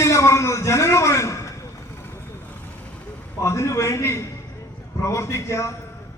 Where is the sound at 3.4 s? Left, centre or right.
Left.